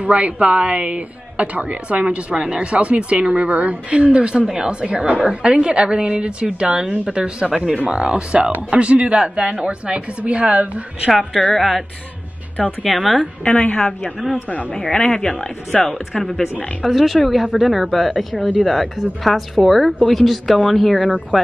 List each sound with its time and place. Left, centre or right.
0.0 s a man's voice: right
11.5 s speech: centre
12.8 s speech: centre
13.4 s a woman's voice: left
13.7 s speech: centre
16.8 s speech: centre
18.4 s speech: left
18.7 s speech: centre